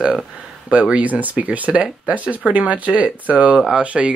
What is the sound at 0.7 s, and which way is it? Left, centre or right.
Speech, right.